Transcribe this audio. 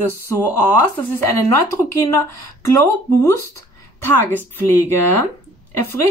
Das so aus. Das ist eine Neutrogena Glow Boost Tagespflege. Erfrischt.